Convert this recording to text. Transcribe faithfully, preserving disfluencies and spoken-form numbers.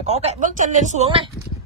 Có kệ bước chân lên xuống này.